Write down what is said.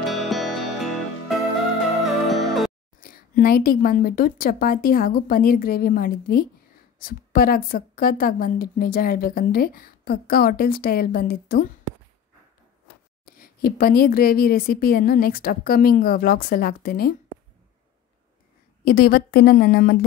ನೈಟಿಗೆ ಬಂದುಬಿಟ್ಟು ಚಪಾತಿ ಹಾಗೂ ಪನ್ನೀರ್ ಗ್ರೇವಿ ಮಾಡಿದ್ವಿ. ಸೂಪರಾಗಿ ಸಖತ್ತಾಗಿ ಬಂದಿತ್ತು, ನಿಜ ಹೇಳಬೇಕಂದ್ರೆ ಪಕ್ಕಾ ಹೋಟೆಲ್ ಸ್ಟೈಲಲ್ಲಿ ಬಂದಿತ್ತು. ಈ ಪನ್ನೀರ್ ಗ್ರೇವಿ ರೆಸಿಪಿಯನ್ನು ನೆಕ್ಸ್ಟ್ ಅಪ್ಕಮಿಂಗ್ ವ್ಲಾಗ್ಸಲ್ಲಿ ಹಾಕ್ತೇನೆ. ಇದು ಇವತ್ತಿನ ನನ್ನ ಮಧ್ಯಾಹ್ನ.